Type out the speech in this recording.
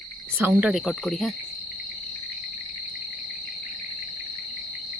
সাউন্ডটা রেকর্ড করি, হ্যাঁ।